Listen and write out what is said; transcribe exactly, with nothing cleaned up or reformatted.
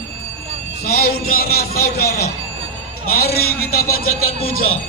Saudara-saudara, mari kita panjatkan puja.